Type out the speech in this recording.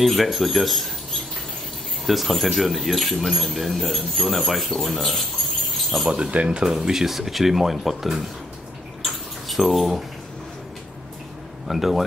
Vets will just concentrate on the ear treatment and then don't advise the owner about the dental, which is actually more important. So under one.